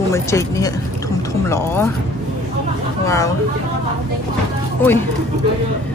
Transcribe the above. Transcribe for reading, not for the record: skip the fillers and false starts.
មើលចេកនេះធំធំល្អវ៉ាវអូយ។